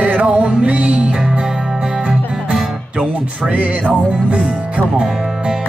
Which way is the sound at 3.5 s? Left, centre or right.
Right.